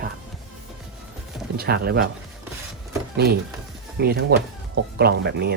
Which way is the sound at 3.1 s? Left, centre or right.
Right.